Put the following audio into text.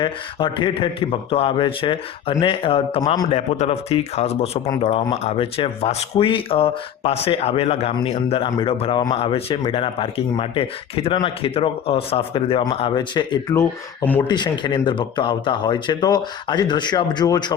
ઠેર ઠેરથી ભક્તો આવે છે અને તમામ ડેપો તરફથી ખાસ બસો પણ દોડાવવામાં આવે છે. વાસ્કુઈ પાસે આવેલા ગામની અંદર આ મેળો ભરાવવામાં આવે છે. મેળાના પાર્કિંગ માટે ખેતરના ખેતરો સાફ કરી દેવામાં આવે છે. એટલું મોટી સંખ્યાની અંદર ભક્તો આવતા હોય છે. તો આજે દ્રશ્યો આપ જુઓ છો.